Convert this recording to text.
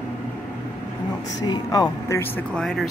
I don't see. Oh, there's the gliders.